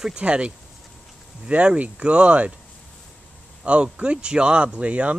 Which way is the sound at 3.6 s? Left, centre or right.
Centre.